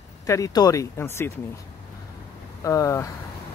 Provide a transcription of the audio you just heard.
Teritorii în Sydney.